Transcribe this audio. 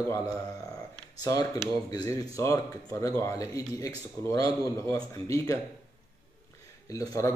على سارك اللي هو في جزيرة سارك، اتفرجوا على EDX كولورادو اللي هو في أمريكا، اللي اتفرجوا.